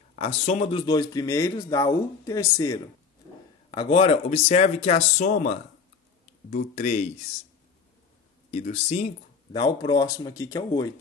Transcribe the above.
A soma dos dois primeiros dá o terceiro. Agora, observe que a soma do 3 e do 5 dá o próximo aqui, que é o 8.